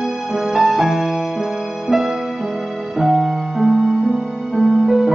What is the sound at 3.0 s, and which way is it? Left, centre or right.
Music, right.